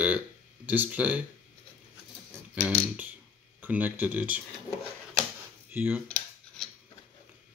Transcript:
Display and connected it here.